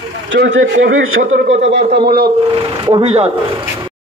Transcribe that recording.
চলছে কোভিড সতর্কতা বার্তামূলক অভিযান।